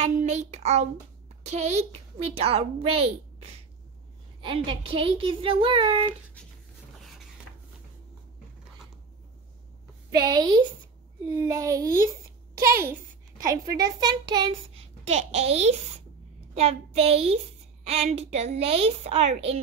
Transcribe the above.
And make a cake with a rake. And the cake is the word. Vase, lace, case. Time for the sentence. The ace, the vase, and the lace are in.